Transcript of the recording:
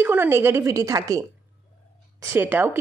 কোনো নেগেটিভিটি থাকে সেটাও।